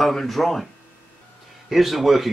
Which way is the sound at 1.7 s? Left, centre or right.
Centre.